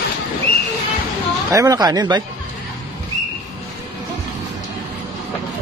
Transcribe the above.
Ayaw mo ng kanin, bay?